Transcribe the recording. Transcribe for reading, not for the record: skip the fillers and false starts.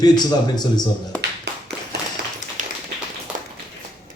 பேச்சு தான் அப்படின்னு சொல்லி சொல்றாரு.